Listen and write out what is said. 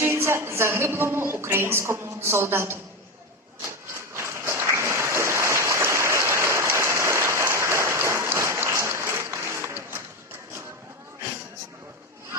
Загиблому українському солдату.